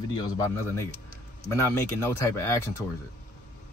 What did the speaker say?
Videos about another nigga, but not making no type of action towards it.